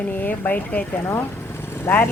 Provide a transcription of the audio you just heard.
బయటకు అయితేను దారి.